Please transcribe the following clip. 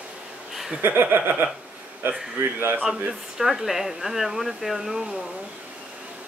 That's really nice of you. I'm just struggling. I don't want to feel normal.